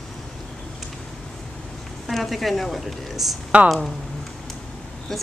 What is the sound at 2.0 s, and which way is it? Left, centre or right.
Speech, centre.